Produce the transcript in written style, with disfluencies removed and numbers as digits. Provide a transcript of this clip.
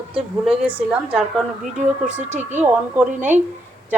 করতে ভুলে গেছিলাম, যার কারণে ভিডিও করছি ঠিকই, অন করি নাই।